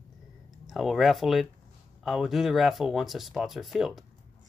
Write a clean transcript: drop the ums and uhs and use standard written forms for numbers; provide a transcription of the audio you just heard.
I will raffle it. I will do the raffle once the spots are filled.